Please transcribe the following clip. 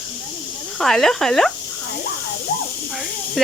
Hello hello.